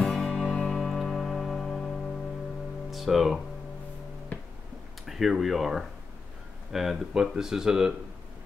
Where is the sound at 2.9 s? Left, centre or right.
Centre.